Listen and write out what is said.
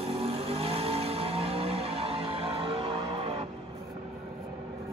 (no speech)